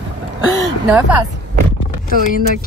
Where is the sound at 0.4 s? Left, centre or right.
Right.